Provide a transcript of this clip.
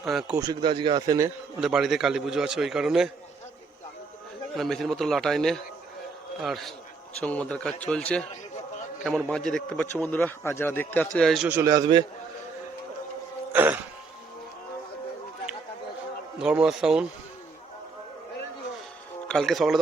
কৌশিক দা আজকে আসেনি, ওদের বাড়িতে কালী পুজো আছে ওই কারণে মেশিনপত্র লাটাইনে। আর চোঙ কাজ চলছে। কেমন বাজছে দেখতে পাচ্ছ বন্ধুরা। আর যারা দেখতে আসতে চাইছো চলে আসবে। ধর্মরাজ সাউন্ড কালকে সকালে।